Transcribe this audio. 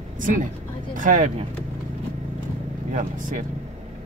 تسني. Très bien، يلا سير.